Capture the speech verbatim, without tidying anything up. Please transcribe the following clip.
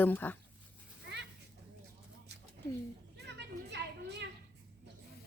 มค่ะ